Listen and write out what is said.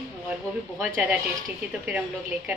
और वो भी बहुत ज़्यादा टेस्टी थी। तो फिर हम लोग लेकर